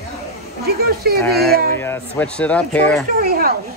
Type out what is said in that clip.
Did you go see the All right, we switched it up here. Toy Story house?